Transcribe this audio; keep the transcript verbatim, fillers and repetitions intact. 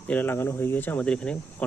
এটা লাগানো হয়ে গিয়েছে আমাদের এখানে।